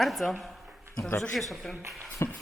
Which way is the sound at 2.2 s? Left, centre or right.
Left.